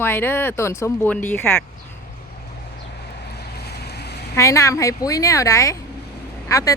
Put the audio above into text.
วยเด้อต้นสมบูรณ์ดีคัก ให้น้ำให้ปุ๋ยแนวใด เอาแต่